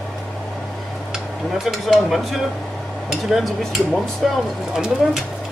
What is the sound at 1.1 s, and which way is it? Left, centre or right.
Speech, centre.